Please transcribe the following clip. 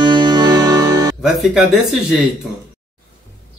Vai ficar desse jeito.